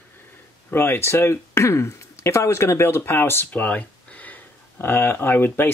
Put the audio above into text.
Right, so if I was going to build a power supply, I would